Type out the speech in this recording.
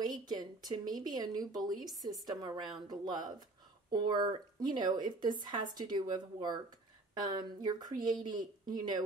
Awakened to maybe a new belief system around love, or, you know, if this has to do with work, you're creating, you know,